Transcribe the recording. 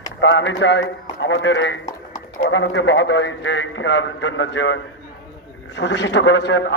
তাই আমি চাই আমাদের এই প্রধান অতিথি মহোদয় যে খেলার জন্য যে সুযোগ সৃষ্টি করেছেন।